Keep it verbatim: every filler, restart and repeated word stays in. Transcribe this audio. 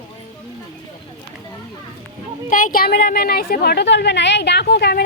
তাই ক্যামেরাম্যান আইসে ফটো তুলবে না, এই ডাকো ক্যামেরা।